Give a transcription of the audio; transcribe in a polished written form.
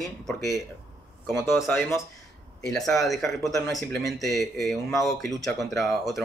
Porque, como todos sabemos, la saga de Harry Potter no es simplemente un mago que lucha contra otro.